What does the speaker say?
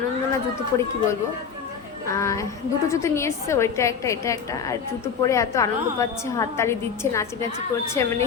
আনন্দ না জুতো পরে কি বলবো। দুটো জুতো নিয়ে এসছে, ওইটা একটা এটা একটা। আর জুতো পরে এত আনন্দ পাচ্ছে, হাততালি দিচ্ছে, নাচি নাচি করছে, মানে।